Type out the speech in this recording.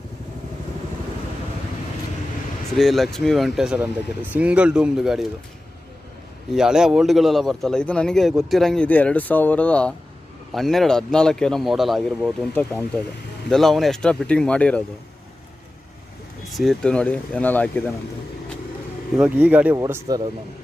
ಶ್ರೀ ಲಕ್ಷ್ಮೀ ವೆಂಕಟೇಶ್ವರ ಅಂತ ಸಿಂಗಲ್ ಡೂಮ್ದು ಗಾಡಿ ಇದು. ಈ ಹಳೆ ಓಲ್ಡ್ಗಳೆಲ್ಲ ಬರ್ತಲ್ಲ, ಇದು ನನಗೆ ಗೊತ್ತಿರಂಗೆ ಇದು 2012 14 ಏನೋ ಮಾಡಲ್ ಆಗಿರ್ಬೋದು ಅಂತ ಕಾಣ್ತಾ ಇದೆ. ಇದೆಲ್ಲ ಅವನು ಎಕ್ಸ್ಟ್ರಾ ಫಿಟ್ಟಿಂಗ್ ಮಾಡಿರೋದು. ಸೀಟು ನೋಡಿ ಏನೆಲ್ಲ ಹಾಕಿದ್ದಾನಂತ. ಇವಾಗ ಈ ಗಾಡಿ ಓಡಿಸ್ತಾ ಇರೋದು ನಾನು.